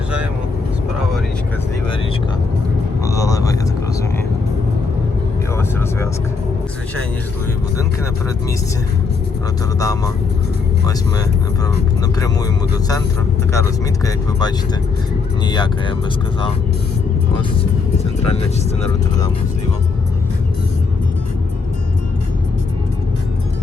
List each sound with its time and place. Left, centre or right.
3.0 s vehicle: centre
9.8 s speech: centre
12.2 s vehicle: centre
13.5 s speech: centre
17.6 s vehicle: left